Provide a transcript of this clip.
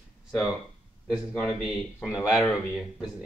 So this is going to be from the lateral view. This is